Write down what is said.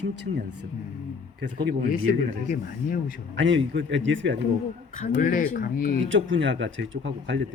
심층 연습. 그래서 거기 보면 예습을 되게 많이 해오셨네요. 아니요, 이거 예습이 아니고 공부 강의 원래 강의 이쪽 분야가 저희 쪽하고 관련돼.